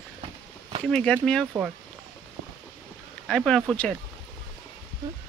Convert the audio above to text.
Kimi, get me a fork. Ay pran fouchèt.